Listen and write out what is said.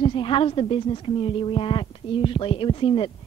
How does the business community react usually? It would seem that